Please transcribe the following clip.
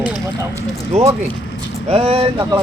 જુઓ કે એ નકળા.